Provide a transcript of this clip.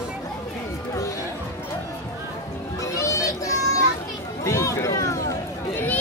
Tigro.